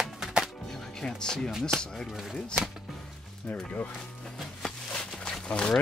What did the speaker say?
And I can't see on this side where it is. There we go. All right.